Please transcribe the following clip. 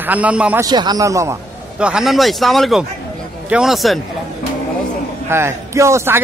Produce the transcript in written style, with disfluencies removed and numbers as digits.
হান্নান মামা, সে হান্নান মামা। তো হান্নান ভাই, আসসালামু আলাইকুম, কেমন আছেন? হ্যাঁ, কি অবস্থা?